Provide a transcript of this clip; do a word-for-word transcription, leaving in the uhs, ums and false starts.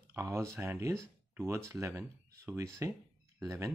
Hours hand is towards eleven, so we say eleven.